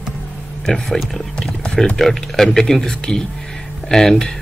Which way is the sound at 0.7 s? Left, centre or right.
Centre.